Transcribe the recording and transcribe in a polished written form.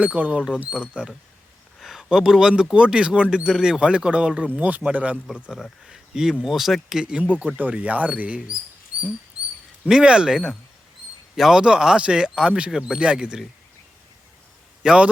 ಕೊಡವಲ್ರು ಅಂತ ಬರ್ತಾರೆ. ಒಬ್ಬರು 1 ಕೋಟಿ ಇಸ್ಕೊಂಡಿದ್ರಿ, ಹೊಳ್ಳಿ ಕೊಡವಲ್ರು, ಮೋಸ ಮಾಡ್ಯಾರ ಅಂತ ಬರ್ತಾರೆ. ಈ ಮೋಸಕ್ಕೆ ಇಂಬು ಕೊಟ್ಟವ್ರು ಯಾರ್ರೀ? ನೀವೇ ಅಲ್ಲೇನು? ಯಾವುದೋ ಆಸೆ ಆಮಿಷಕ್ಕೆ ಬಲಿಯಾಗಿದ್ರಿ, ಯಾವುದೋ.